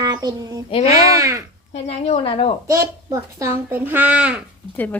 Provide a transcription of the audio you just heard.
เป็น เอเม 5 เฮ็ดหยังอยู่นะลูก 7 บวก 2 เป็น 5 7